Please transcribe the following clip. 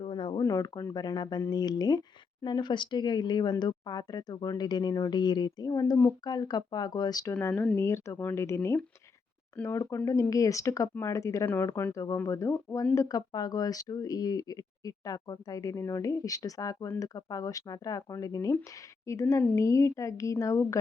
ನಾವು ನೋಡ್ಕೊಂಡು ಬರೋಣ ಬನ್ನಿ. ಇಲ್ಲಿ ನಾನು ಫಸ್ಟಿಗೆ ಇಲ್ಲಿ ಒಂದು ಪಾತ್ರೆ ತೊಗೊಂಡಿದ್ದೀನಿ ನೋಡಿ. ಈ ರೀತಿ ಒಂದು 3/4 ಕಪ್ ಆಗುವಷ್ಟು ನಾನು ನೀರು ತೊಗೊಂಡಿದ್ದೀನಿ. ನೋಡಿಕೊಂಡು ನಿಮಗೆ ಎಷ್ಟು ಕಪ್ ಮಾಡ್ತಿದ್ದೀರ ನೋಡ್ಕೊಂಡು ತೊಗೊಬೋದು. ಒಂದು ಕಪ್ ಆಗುವಷ್ಟು ಈ ಹಿಟ್ಟು ಹಾಕ್ಕೊತಾ ಇದ್ದೀನಿ ನೋಡಿ. ಇಷ್ಟು ಸಾಕು, ಒಂದು ಕಪ್ ಆಗುವಷ್ಟು ಮಾತ್ರ ಹಾಕ್ಕೊಂಡಿದ್ದೀನಿ. ಇದನ್ನು ನೀಟಾಗಿ ನಾವು.